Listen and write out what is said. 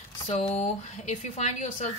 So if you find yourself